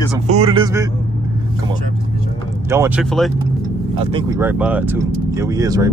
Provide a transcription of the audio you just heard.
Get some food in this bit. Come on. You all want Chick-fil-A? I think we right by it too. Yeah, we is right.